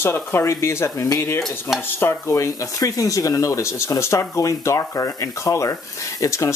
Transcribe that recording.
So the curry base that we made here is going to start going, three things you're going to notice. It's going to start going darker in color. It's going to